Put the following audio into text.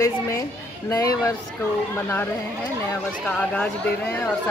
में नए वर्ष को मना रहे हैं, नया वर्ष का आगाज दे रहे हैं और।